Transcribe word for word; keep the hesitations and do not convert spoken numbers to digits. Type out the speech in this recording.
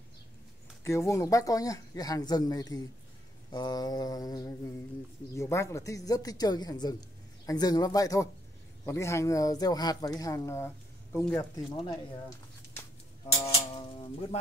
Kiểu vuông lục bác coi nhá, cái hàng rừng này thì uh, nhiều bác là thích, rất thích chơi cái hàng rừng. Hàng rừng nó vậy thôi. Còn cái hàng gieo hạt và cái hàng công nghiệp thì nó lại uh, mướt mát.